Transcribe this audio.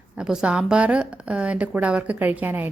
അപ്പോൾ സാമ്പാർ എന്റെ കൂടെ അവർക്ക് കഴിക്കാനായിട്ട്.